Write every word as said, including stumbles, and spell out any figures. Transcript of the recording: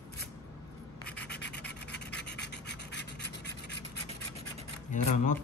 Era not.